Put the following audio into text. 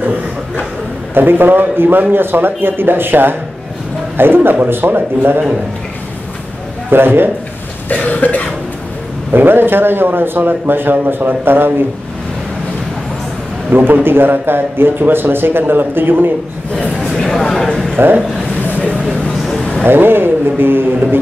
Tapi kalau imamnya sholatnya tidak syah, nah itu tidak boleh sholat di belakangnya. Jelas ya? Bagaimana caranya orang sholat, Masya Allah, sholat tarawih 23 rakaat, dia coba selesaikan dalam 7 menit. Hah? Nah, ini lebih